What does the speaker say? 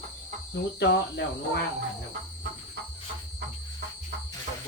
หนูเจาะแล้วหนูวางให้แล้ว มันก็